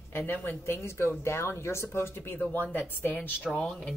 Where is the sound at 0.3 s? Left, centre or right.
Left.